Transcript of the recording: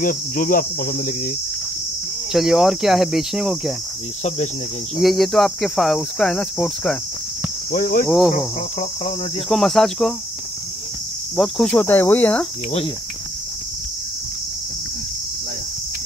जो भी आपको पसंद है लेके जाइए। चलिए, और क्या है बेचने को? क्या है? ये सब बेचने के। ये तो आपके उसका है ना, स्पोर्ट्स का है। वही। ओ हो। खड़ा खड़ा खड़ा होना चाहिए। इसको मसाज को बहुत खुश होता है, वही है ना? ये वही है। लाया।